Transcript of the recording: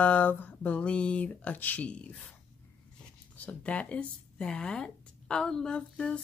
Love, believe, achieve. So that is that. I love this.